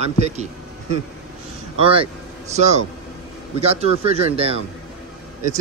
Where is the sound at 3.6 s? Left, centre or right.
Right.